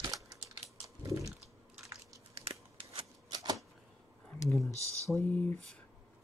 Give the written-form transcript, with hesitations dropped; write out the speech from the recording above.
I'm gonna sleeve.